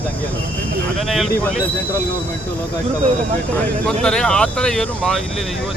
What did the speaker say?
ಅದನ್ನೇ ಹೇಳ್ಕೊಳ್ಳಿ. Central government, Lokayukta. ಗೊತ್ತಾರೆ, ಆ ಥರ ಏನು ಇಲ್ಲಿ.